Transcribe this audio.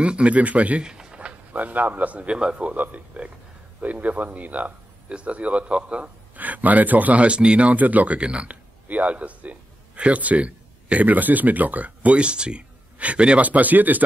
Mit wem spreche ich? Meinen Namen lassen wir mal vorläufig weg. Reden wir von Nina. Ist das Ihre Tochter? Meine Tochter heißt Nina und wird Locke genannt. Wie alt ist sie? 14. Ja Himmel, was ist mit Locke? Wo ist sie? Wenn ihr was passiert ist,